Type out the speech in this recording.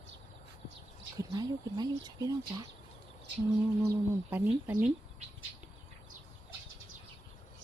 ขึ้นมาอยู่ ขึ้นมาอยู่จ้ะพี่น้องจ๋า นู่น นู่น นู่น ปลานิล ปลานิล